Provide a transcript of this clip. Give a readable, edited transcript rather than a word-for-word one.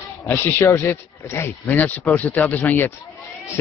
And she shows it, but hey, we're not supposed to tell this one yet.